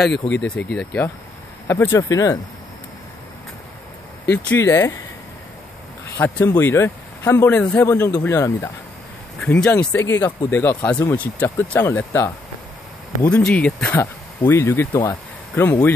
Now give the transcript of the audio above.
거기에 대해서 얘기할게요. Hypertrophy는 일주일에 같은 부위를 한 번에서 세 번 정도 훈련합니다. 굉장히 세게 해갖고 내가 가슴을 진짜 끝장을 냈다. 못 움직이겠다. 5일, 6일 동안. 그럼 5일,